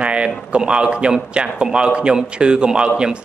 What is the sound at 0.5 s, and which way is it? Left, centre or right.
A man's voice, centre.